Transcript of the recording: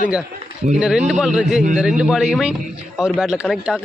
இன்னும் 2 பால் இருக்குது. இந்த 2 பாலையுமே அவர் பேட்டில் கனெக்ட் ஆக.